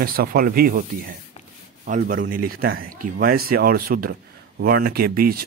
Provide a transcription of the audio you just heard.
सफल भी होती है। अल-बरूनी लिखता है कि वैश्य और शूद्र वर्ण के बीच।